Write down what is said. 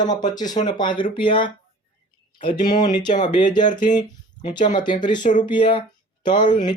2505 રૂપિયા. અજમો નીચામાં 2000થી ઊંચામાં 3300 રૂપિયા. તલ.